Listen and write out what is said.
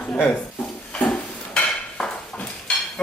Evet.